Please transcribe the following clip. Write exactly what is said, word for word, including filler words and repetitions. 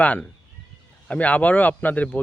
আমি আবারও আপনাদের।